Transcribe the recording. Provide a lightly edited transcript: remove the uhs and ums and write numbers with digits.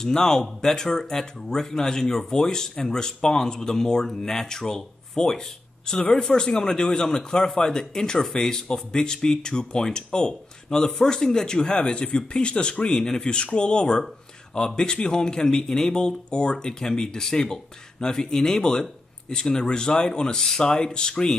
Now better at recognizing your voice and responds with a more natural voice. So the very first thing I'm going to do is I'm going to clarify the interface of Bixby 2.0. Now the first thing that you have is if you pinch the screen and if you scroll over, Bixby Home can be enabled or it can be disabled. Now if you enable it, it's going to reside on a side screen.